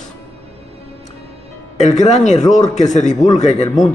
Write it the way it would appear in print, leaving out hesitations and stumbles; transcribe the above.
El gran error que se divulga en el mundo.